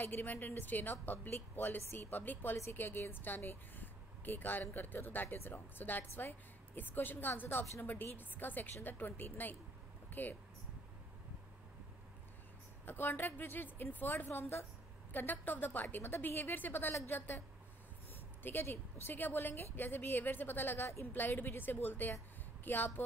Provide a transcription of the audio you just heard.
Agreement in restraint of public policy, public policy के against जाने के कारण करते हो तो that is wrong. So that's why इस क्वेश्चन का आंसर था option number D, जिसका सेक्शन था 29। Okay, a contract breach is inferred from the conduct of the party, मतलब बिहेवियर से पता लग जाता है, ठीक है जी। उसे क्या बोलेंगे, जैसे बिहेवियर से पता लगा, इम्प्लाइड भी जिसे बोलते हैं कि आप।